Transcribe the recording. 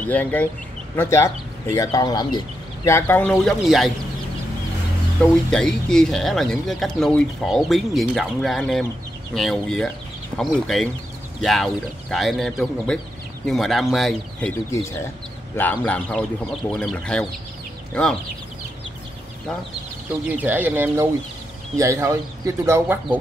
Gian cái nó chết thì gà con làm gì? Gà con nuôi giống như vậy. Tôi chỉ chia sẻ là những cái cách nuôi phổ biến diện rộng ra, anh em nghèo gì á, không có điều kiện, giàu gì đó, kệ anh em, tôi không cần biết. Nhưng mà đam mê thì tôi chia sẻ, làm làm thôi, tôi không bắt buộc anh em làm theo, hiểu không? Đó, tôi chia sẻ cho anh em nuôi vậy thôi, chứ tôi đâu bắt buộc.